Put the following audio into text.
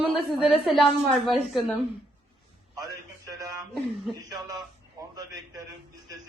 Da sizlere selam var başkanım. Aleykümselam. İnşallah onu da beklerim. Biz de.